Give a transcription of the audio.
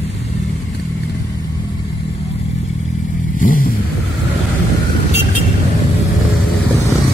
(no speech)